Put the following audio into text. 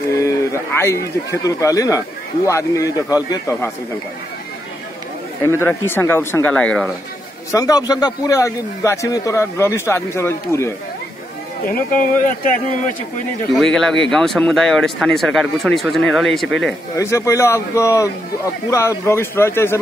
आइ जे खेत रोपाली ना, वो आदमी ई देखल के तब हमरा सबके जानकारी। एहिमे तोरा की शंका उपशंका लागि रहल है? शंका उपशंका पूरे गाछी में तोरा ड्रगिस्ट आदमी सब रहै पूरे। एहनो कहूँ एते आदमी में छै, कोई नहीं। ओहि के लागि गांव समुदाय और स्थानीय सरकार कुछो नहीं सोचने रहले इससे पहले? ऐसे पहले अब पूरा ड्रगिस्ट रहै छै।